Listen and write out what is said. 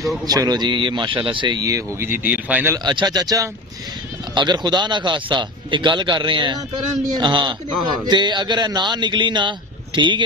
चलो जी, ये माशाल्लाह से ये होगी जी डील फाइनल। अच्छा चाचा, अगर खुदा ना खास्ता, एक गल कर रहे हैं। हाँ, ते अगर ना निकली ना, ठीक है।